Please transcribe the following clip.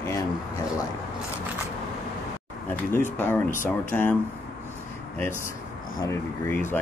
And headlight. Now if you lose power in the summertime and it's 100 degrees like